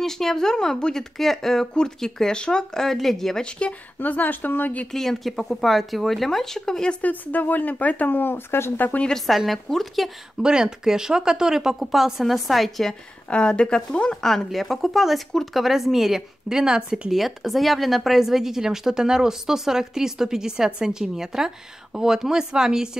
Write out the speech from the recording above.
Сегодняшний обзор мой будет куртки Quechua для девочки, но знаю, что многие клиентки покупают его и для мальчиков и остаются довольны, поэтому, скажем так, универсальные куртки, бренд Quechua, который покупался на сайте Decathlon, Англия. Покупалась куртка в размере 12 лет, заявлено производителем, что это на рост 143-150 сантиметра. Вот, мы с вами, естественно,